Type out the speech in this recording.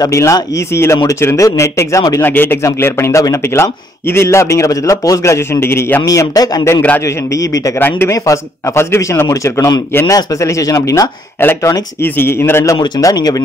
அப்படின்னா இசிஇல முடிச்சிருந்து net exam அப்படின்னா gate exam clear பண்ணியிருந்தா விண்ணப்பிக்கலாம். இது இல்லை அப்படிங்கிற பட்சத்தில் post graduation degree ME MTech and then graduation BE BTech ரெண்டுமே ஃபர்ஸ்ட் டிவிஷனில் முடிச்சிருக்கணும். என்ன ஸ்பெஷலைசேஷன் அப்படின்னா எலக்ட்ரானிக்ஸ், இசிஇ இந்த ரெண்டுல முடிச்சிருந்தா நீங்க.